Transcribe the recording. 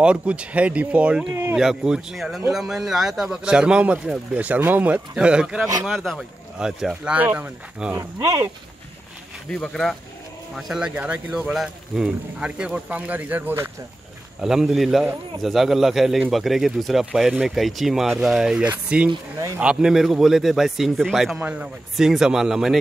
और कुछ है डिफॉल्ट या कुछ? नहीं, अल्हम्दुलिल्लाह मैंने लाया था बकरा। शर्माओ मत, शर्माओ मत। जब बकरा बीमार था भाई। अच्छा। लाया था मैंने। हाँ। अभी बकरा माशाल्लाह 11 किलो बड़ा है। RK goat farm का रिजल्ट बहुत अच्छा है। अल्हम्दुलिल्लाह, जज़ाकल्लाह खैर। लेकिन बकरे के दूसरा पैर में कैंची मार रहा है या सींग, आपने मेरे को बोले थे भाई सींग पे पाइप संभालना भाई, सींग संभालना। मैंने।